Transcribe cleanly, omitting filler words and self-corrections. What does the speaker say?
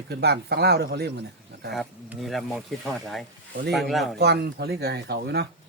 ขึ้นบ้านฟังเล่าวเด้อพอลี่มื้อนี้นะครับ ครับนี่ละมองคิดฮอดหลาย พอลี่ ฟังเล่า ก่อนพอลี่ก็ให้เขาอยู่เนาะ